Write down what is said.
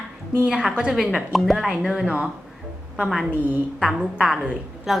นี่นะคะก็จะเป็นแบบ inner liner เนาะ ประมาณนี้ตามรูปตาเลย เรา